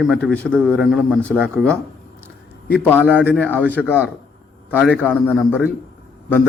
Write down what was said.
മറ്റ് വിശദ വിവരങ്ങളും മനസ്സിലാക്കുക. ഈ പാലാടിനെ ആവശ്യക്കാർ താഴെ കാണുന്ന നമ്പറിൽ.